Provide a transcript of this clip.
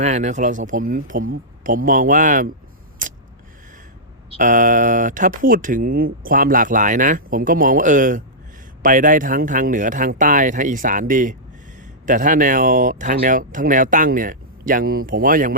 มากนะคลอสผมมองว่า ถ้าพูดถึงความหลากหลายนะ ผมก็มองว่าเออ ไปได้ทั้งทางเหนือทางใต้ทางอีสานดี แต่ถ้าแนวทางแนวตั้งเนี่ยยังผมว่ายัง